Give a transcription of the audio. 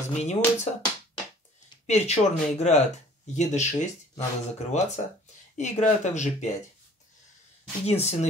Размениваются. Теперь черные играют ед6, надо закрываться. И играют fg5. Единственный